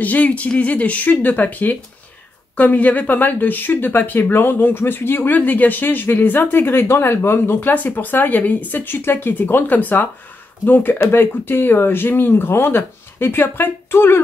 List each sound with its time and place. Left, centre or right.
0.0 s speech: left
7.7 s speech: left